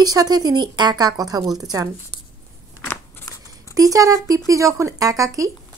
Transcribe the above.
সাথে তিনি একা কথা বলতে চান। টিচার আর পিঁপড়ি যখন একাকী,